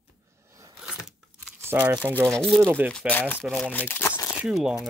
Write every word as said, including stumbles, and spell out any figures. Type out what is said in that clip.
Sorry if I'm going a little bit fast, but I don't want to make this too long.